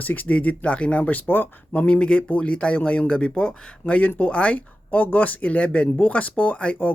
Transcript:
6-digit lucky numbers po. Mamimigay po ulit tayo ngayong gabi po. Ngayon po ay August 11. Bukas po ay